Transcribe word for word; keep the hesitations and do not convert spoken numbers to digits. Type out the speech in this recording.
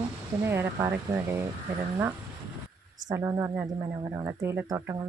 പിന്നെ ഏലപ്പാറയ്ക്കും ഇടയിൽ വരുന്ന സ്ഥലമെന്ന് പറഞ്ഞാൽ അതിമനോഹരമാണ്. തേയിലത്തോട്ടങ്ങൾ.